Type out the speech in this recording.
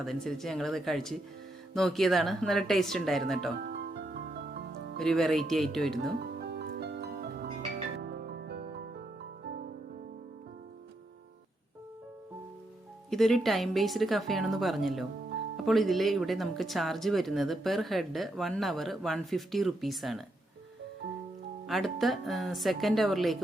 അതനുസരിച്ച് ഞങ്ങളത് കഴിച്ച് നോക്കിയതാണ്. നല്ല ടേസ്റ്റ് ഉണ്ടായിരുന്നു കേട്ടോ. ഒരു വെറൈറ്റി ഐറ്റം ആയിരുന്നു. ഇതൊരു ടൈം ബേസ്ഡ് കഫേയാണെന്ന് പറഞ്ഞല്ലോ. അപ്പോൾ ഇതിൽ ഇവിടെ നമുക്ക് ചാർജ് വരുന്നത് per head 1 hour 150 റുപ്പീസാണ്. അടുത്ത സെക്കൻഡ് അവറിലേക്ക്.